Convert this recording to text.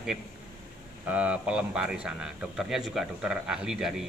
Sakit Pelempari sana. Dokternya juga dokter ahli dari